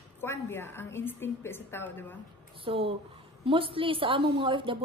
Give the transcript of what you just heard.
Kuan biya, ang instinct biya sa tao, di ba? So, mostly sa among mga OFW.